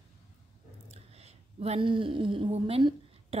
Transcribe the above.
One woman.